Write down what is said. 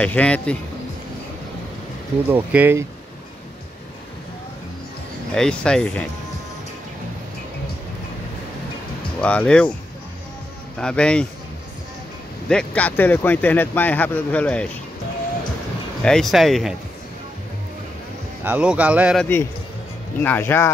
Gente, tudo ok. É isso aí, gente. Valeu. Também DK Telecom, a internet mais rápida do Velho Oeste. É isso aí, gente. Alô, galera de Inajá.